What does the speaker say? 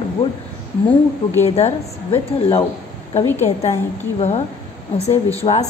Would move together with love. कवि कहता है कि वह उसे विश्वास।